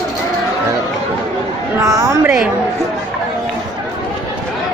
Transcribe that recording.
No, hombre.